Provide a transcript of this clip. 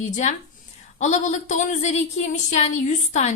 Diyeceğim. Alabalıkta 10 üzeri 2'ymiş, yani 100 tane.